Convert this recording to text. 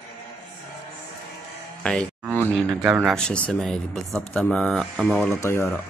اي أنا قاعد نعرف شو اسمها هذه بالضبط، اما ولا طيارة.